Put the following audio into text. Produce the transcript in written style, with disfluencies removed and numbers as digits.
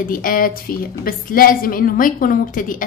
مبتدئات فيه، بس لازم انه ما يكونوا مبتدئات.